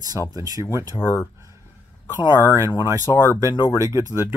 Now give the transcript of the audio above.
Something. She went to her car, and when I saw her bend over to get to the